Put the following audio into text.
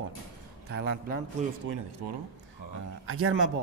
Tailand bilan play-offda o'ynadik, to'g'rimi? Agar mabodo.